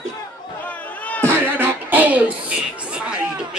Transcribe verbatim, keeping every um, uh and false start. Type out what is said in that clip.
Tired of house side.